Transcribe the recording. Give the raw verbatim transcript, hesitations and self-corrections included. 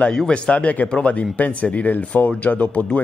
La Juve Stabia che prova ad impensierire il Foggia dopo due.